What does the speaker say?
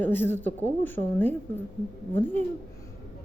До такого, що вони.